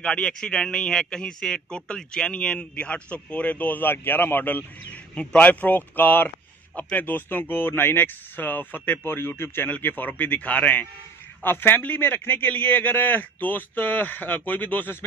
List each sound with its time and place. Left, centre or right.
0.0 s a man's voice: centre
5.1 s speech: centre